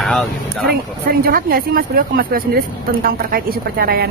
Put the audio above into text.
Gitu. Sering curhat nggak sih Mas Priyo ke Mas Priyo sendiri tentang terkait isu perceraian?